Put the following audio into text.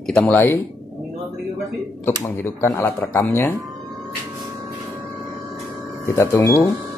Kita mulai untuk menghidupkan alat rekamnya. Kita tunggu.